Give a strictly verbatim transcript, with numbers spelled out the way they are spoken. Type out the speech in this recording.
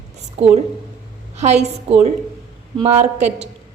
School, high school, market.